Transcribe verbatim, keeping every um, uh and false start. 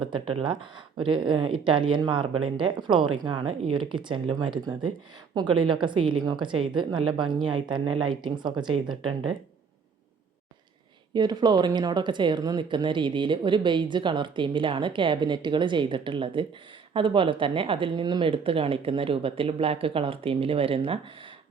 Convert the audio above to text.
കൊടുത്തിട്ടുള്ള ഒരു Italian മാർബിളിന്റെ flooring ആണ് ഈ ഒരു കിച്ചണിലും വരുന്നത്. മുകളിലൊക്കെ സീലിംഗൊക്കെ ചെയ്ത് നല്ല ഭംഗിയായി തന്നെ ലൈറ്റിങ്സൊക്കെ ചെയ്തിട്ടുണ്ട്. ഈ ഒരു ഫ്ലോറിങ്ങിനോടൊക്കെ ചേർന്ന് നിൽക്കുന്ന രീതിയിൽ ഒരു ബെയ്ജ് കളർ തീമിലാണ് ക്യാബിനറ്റുകൾ ചെയ്തിട്ടുള്ളത്. അതുപോലെ തന്നെ അതിൽ നിന്നും എടുത്തു കാണിക്കുന്ന രൂപത്തിൽ ബ്ലാക്ക് കളർ തീമിൽ വരുന്ന.